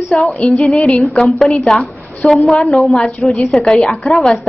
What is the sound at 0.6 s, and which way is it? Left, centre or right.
A woman's voice, centre.